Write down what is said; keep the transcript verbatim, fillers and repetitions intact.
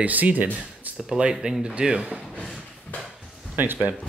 Stay seated. It's the polite thing to do. Thanks, babe.